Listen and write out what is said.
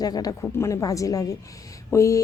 রাখাটা খুব মানে বাজে লাগে। ওই।